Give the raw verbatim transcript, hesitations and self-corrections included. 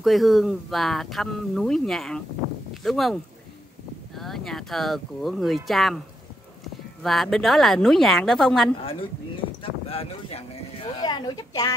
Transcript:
Quê hương và thăm núi Nhạn, đúng không? Đó, nhà thờ của người Cham. Và bên đó là núi Nhạn đó phải không anh? À, núi núi thấp à, núi Nhạn này. Núi, núi Chấp Chai.